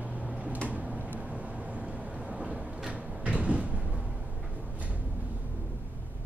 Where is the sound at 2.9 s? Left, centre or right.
Right.